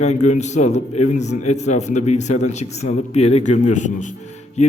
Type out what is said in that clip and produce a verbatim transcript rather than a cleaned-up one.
Görüntüsü alıp evinizin etrafında bilgisayardan çıktısını alıp bir yere gömüyorsunuz.